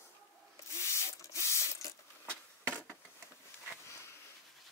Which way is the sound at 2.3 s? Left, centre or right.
Centre.